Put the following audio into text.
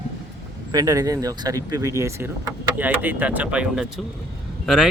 Fender ఇదేంది ఒకసారి ఇప్పి fit చేసారు. అయితే ఇది టచ్ అప్ అయి ఉండొచ్చు. రైట్.